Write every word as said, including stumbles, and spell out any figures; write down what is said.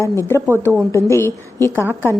నిద్రపోతూ ఉంటుంది. ఇక కన్ను.